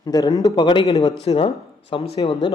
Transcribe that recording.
இந்த ரெண்டு பகடைகளை வச்சு தான் சம்ஸே வந்து.